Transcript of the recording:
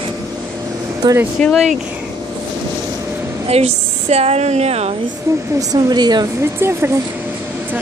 But I feel like there's, I don't know, I think there's somebody over there, but I don't.